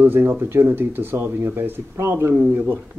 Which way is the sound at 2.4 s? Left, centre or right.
Right.